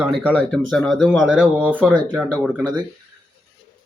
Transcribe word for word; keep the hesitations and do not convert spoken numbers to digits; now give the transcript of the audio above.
കാണിക്കാനുള്ള ഐറ്റംസ് ആണ്. അതും വളരെ ഓഫർ റേറ്റിലാണ് കൊടുക്കുന്നത്.